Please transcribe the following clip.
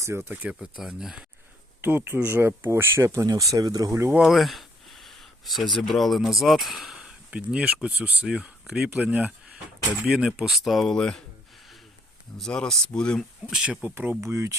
Отаке питання. Тут уже по щепленню все відрегулювали, все зібрали назад, підніжку цю всю, кріплення, кабіни поставили. Зараз будемо ще попробують.